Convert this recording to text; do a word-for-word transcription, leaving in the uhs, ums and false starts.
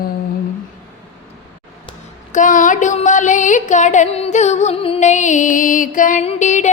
காடுமலை கடந்து உன்னை கண்டிட.